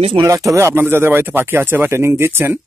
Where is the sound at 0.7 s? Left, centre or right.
Right.